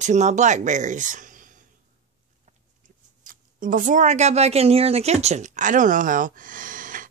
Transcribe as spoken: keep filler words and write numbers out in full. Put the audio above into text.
To my blackberries. Before I got back in here in the kitchen. I don't know how.